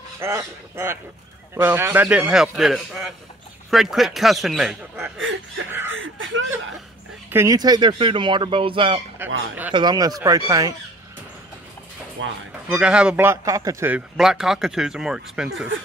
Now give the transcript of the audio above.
Well, that didn't help, did it? Fred, quit cussing me. Can you take their food and water bowls out? Why? Because I'm going to spray paint. Why? We're going to have a black cockatoo. Black cockatoos are more expensive.